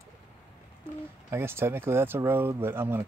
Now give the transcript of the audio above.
I guess technically that's a road, but I'm going to